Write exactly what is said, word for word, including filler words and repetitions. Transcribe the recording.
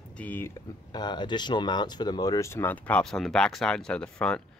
The uh, additional mounts for the motors to mount the props on the back side instead of the front.